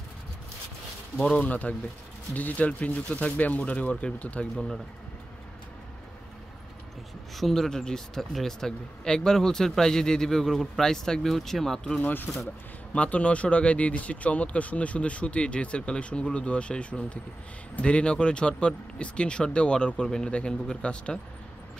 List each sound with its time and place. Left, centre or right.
1.4 s speech: left
7.3 s speech: centre
12.0 s speech: left
12.9 s speech: left